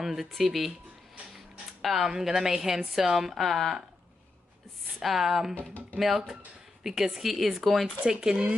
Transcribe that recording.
On the TV. I'm gonna make him some milk because he is going to take a